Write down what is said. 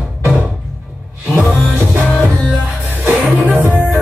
माशाअल्लाह तेरी नजर।